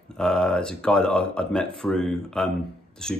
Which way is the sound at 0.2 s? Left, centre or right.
Centre.